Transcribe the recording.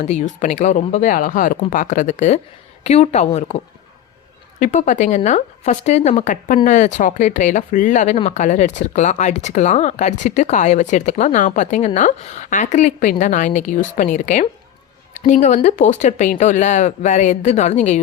வந்து யூஸ் பண்ணிக்கலாம். ரொம்பவே அழகாக இருக்கும் பார்க்குறதுக்கு, க்யூட்டாகவும் இருக்கும். இப்போ பார்த்தீங்கன்னா ஃபஸ்ட்டு நம்ம கட் பண்ண சாக்லேட் ட்ரேயில் ஃபுல்லாகவே நம்ம கலர் அடிச்சுக்கலாம். அடிச்சுட்டு காய வச்சு எடுத்துக்கலாம். நான் பார்த்தீங்கன்னா ஆக்ரிலிக் பெயிண்ட் தான் நான் இன்றைக்கி யூஸ் பண்ணியிருக்கேன். நீங்கள் வந்து போஸ்டர் பெயிண்ட்டோ இல்லை வேறு எதுனாலும் நீங்கள்.